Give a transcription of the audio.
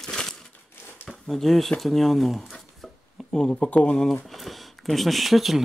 Надеюсь, это не оно. Вот, упаковано оно, конечно, тщательно.